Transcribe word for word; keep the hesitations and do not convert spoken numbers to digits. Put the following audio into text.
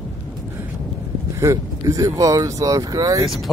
Is it Pirate's Life, Craig? It's a